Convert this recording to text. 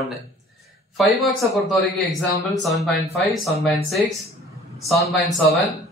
1. 5 மார்க்ஸை பொறுத்த வரைக்கும் example 7.5, 7.6, 7.7.